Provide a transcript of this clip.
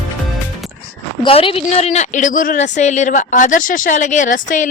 ಗೌರಿಬಿದನೂರಿನ ಇಡಗೂರು ರಸ್ತೆಯಲ್ಲಿರುವ ಆದರ್ಶ ಶಾಲೆಗೆ ರಸ್ತೆ.